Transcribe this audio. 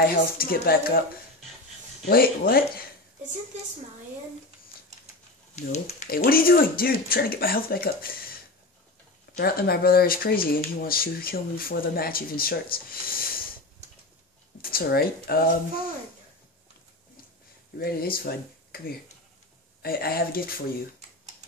Health to get back up. Wait, what? Isn't this my end? No. Hey, what are you doing, dude? I'm trying to get my health back up. Apparently my brother is crazy and he wants to kill me before the match even starts. It's alright. It's fun. You're right, it is fun. Come here. I have a gift for you.